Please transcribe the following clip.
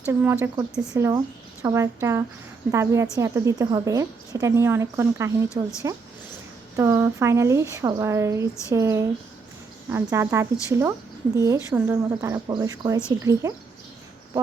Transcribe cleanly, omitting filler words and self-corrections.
মজা করতেছিল, সবার একটা দাবি আছে এত দিতে হবে, সেটা নিয়ে অনেকক্ষণ কাহিনী চলছে। তো ফাইনালি সবার ইচ্ছে যা দাবি ছিল দিয়ে সুন্দর মতো তারা প্রবেশ করেছে গৃহে।